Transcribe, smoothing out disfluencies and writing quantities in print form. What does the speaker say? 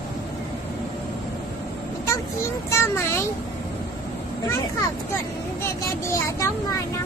ไม่ต้องทิ้งเจ้าไหม ไม่ขอบจนเดี๋ยวต้องมานะ